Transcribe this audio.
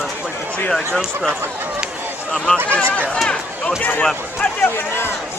Like the G.I. Joe stuff, I'm not discounting whatsoever.